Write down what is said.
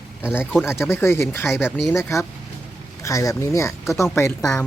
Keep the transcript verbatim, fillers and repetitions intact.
หลายๆคนอาจจะไม่เคยเห็นไข่แบบนี้นะครับ ไข่แบบนี้เนี่ยก็ต้องไปตาม